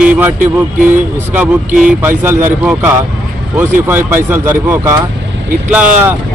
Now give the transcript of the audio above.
మట్టి బుక్కి, ఇసుక బుక్కి పైసలు సరిపోక, OC5 పైసలు సరిపోక ఇట్లా.